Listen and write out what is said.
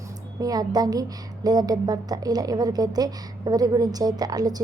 మీ అర్ధాంగి లేదంటే భర్త ఇలా ఎవరికైతే ఎవరి గురించి అయితే.